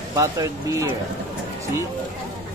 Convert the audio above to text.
Buttered beer. See?